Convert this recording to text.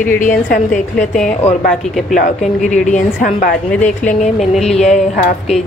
Ingredients हम देख लेते हैं और बाकी के पुलाव के इंग्रेडिएंट्स हम बाद में देख लेंगे। मैंने लिया है हाफ के।